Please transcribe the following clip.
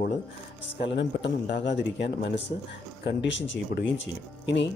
സ്ഖലനം പെട്ടെന്നുണ്ടാകാതിരിക്കാൻ മനസ്സ് കണ്ടീഷൻ ചെയ്യപ്പെടുകയും ചെയ്യും. ഇനി